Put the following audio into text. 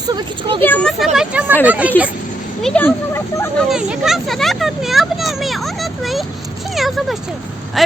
Soba küçük olduğu için bu Videomuza başlamadan önce Evet, ikisi. Videomuza başlamadan önce kanala like atmayı, abone olmayı unutmayın. Şimdi videomuza başlayalım.